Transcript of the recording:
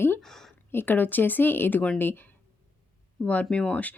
ఇక్కడ వచ్చేసి ఇదిగోండి వర్మి వాష్.